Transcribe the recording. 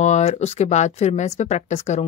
और उसके बाद फिर मैं इस पर प्रैक्टिस करूँगी।